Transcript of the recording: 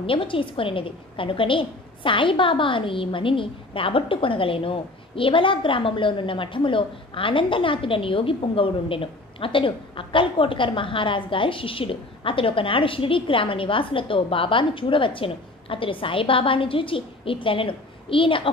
పుణ్యము చేసుకొనినది కనుకనే సాయిబాబా అను ఈ మణిని రాబట్టుకొనగలేను. ఏవలా గ్రామంలోనున్న మఠములో ఆనందనాథుడని యోగి పుంగవుడుండెను. అతడు అక్కల్కోటకర్ మహారాజ్ గారి శిష్యుడు. అతడు ఒకనాడు షిరిడి గ్రామ నివాసులతో బాబాను చూడవచ్చెను. అతడు సాయిబాబాను చూచి ఇట్లనెను, ఈయన.